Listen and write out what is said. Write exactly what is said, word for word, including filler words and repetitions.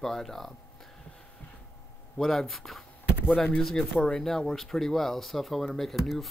But uh, what I've what I'm using it for right now works pretty well. So if I want to make a new